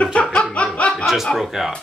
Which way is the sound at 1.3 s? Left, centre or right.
Centre.